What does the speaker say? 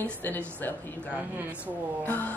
Then it's just like, okay, you got me. Tall.